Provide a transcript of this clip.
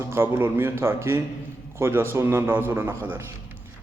Kabul olmuyor ta ki kocası ondan razı olana kadar.